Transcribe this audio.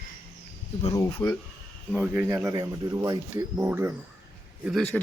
ഇപ്പോൾ റൂഫ് നോക്കിക്കഴിഞ്ഞാൽ അറിയാൻ പറ്റും, ഒരു വൈറ്റ് ബോർഡറാണ് ഇത്. ശരി.